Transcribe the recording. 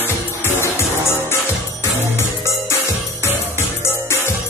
(no speech)